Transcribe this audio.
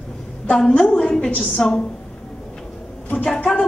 Da não repetição, porque a cada